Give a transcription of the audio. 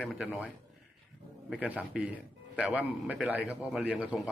มันจะน้อย ไม่เกิน3 ปี แต่ว่าไม่เป็นไรครับเพราะมันเรียงกระทง